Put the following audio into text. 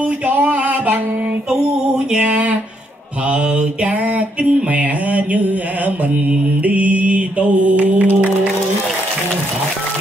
Cho bằng tu nhà, thờ cha kính mẹ như mình đi tu.